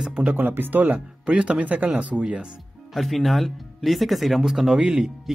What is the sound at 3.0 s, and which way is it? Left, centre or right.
Speech, centre.